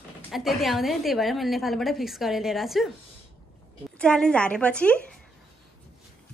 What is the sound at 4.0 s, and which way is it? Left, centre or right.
Speech, centre.